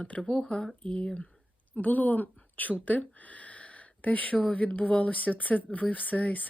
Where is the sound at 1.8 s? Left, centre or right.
Left.